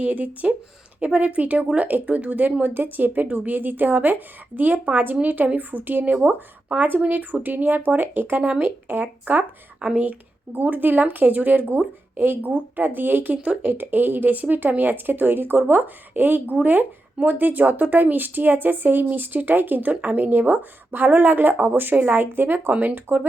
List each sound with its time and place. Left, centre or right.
0.0 s a woman's voice: right
8.4 s speech: right
8.6 s a woman's voice: right
13.3 s speech: right
13.6 s speech: right
14.3 s a woman's voice: right